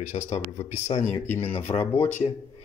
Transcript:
Оставлю в описании именно в работе.